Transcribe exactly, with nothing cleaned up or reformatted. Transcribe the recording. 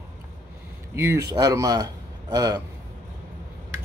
Use out of my uh,